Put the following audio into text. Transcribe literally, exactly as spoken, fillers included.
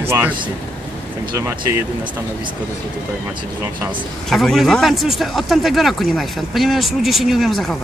Właśnie. Także macie jedyne stanowisko, to tutaj macie dużą szansę. A w ogóle wie pan co, już to od tamtego roku nie ma świąt, ponieważ ludzie się nie umieją zachować.